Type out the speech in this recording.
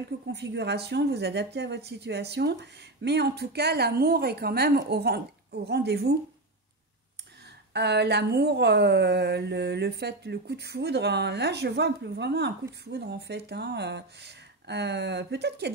Quelques configurations, vous adaptez à votre situation, mais en tout cas, l'amour est quand même au rendez-vous. L'amour, le fait, le coup de foudre, hein, là je vois vraiment un coup de foudre en fait. Hein, peut-être qu'il y a